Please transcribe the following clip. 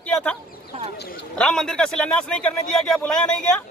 किया था, राम मंदिर का शिलान्यास नहीं करने दिया गया, बुलाया नहीं गया।